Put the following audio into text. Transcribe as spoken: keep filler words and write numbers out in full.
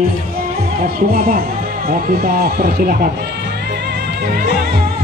Sungaman, kita persilakan.